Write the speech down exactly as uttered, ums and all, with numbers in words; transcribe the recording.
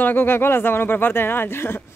La Coca-Cola stavano per fartene un'altra.